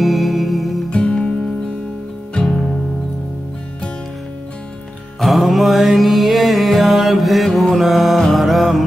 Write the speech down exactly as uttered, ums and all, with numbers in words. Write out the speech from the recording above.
আমায় নিয়ে আর ভেবো না, আরাম।